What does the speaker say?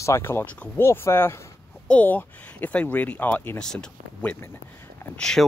Psychological warfare, or if they really are innocent women and children.